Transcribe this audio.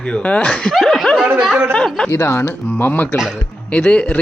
ഇതാണ് മമ്മക്കുള്ളത്. ഇത്.